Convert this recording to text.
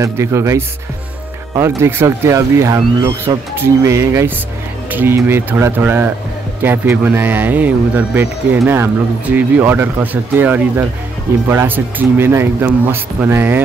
देखो गाइस, और देख सकते हैं अभी हम लोग सब ट्री में है गाइस। ट्री में थोड़ा थोड़ा कैफे बनाया है, उधर बैठ के है ना हम लोग जो भी ऑर्डर कर सकते हैं। और इधर ये बड़ा सा ट्री में ना एकदम मस्त बनाया है।